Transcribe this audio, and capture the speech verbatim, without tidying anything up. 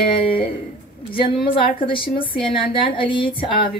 Canımız arkadaşımız C N N'den Ali Yiğit abi.